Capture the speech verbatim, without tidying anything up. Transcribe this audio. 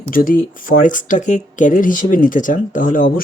যদি ফরেক্সটাকে ক্যারিয়ার হিসেবে নিতে চান, তাহলে অবশ্যই।